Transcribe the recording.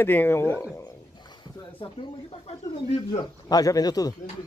Essa turma aqui tá quase vendido já. Ah, já vendeu tudo? Vendi.